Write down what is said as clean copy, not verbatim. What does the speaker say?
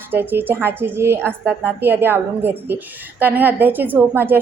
नाश्त्याची, चहाची जी असतात ना, ती आधी आवरून घेतली, कारण अध्याची झोप माझी.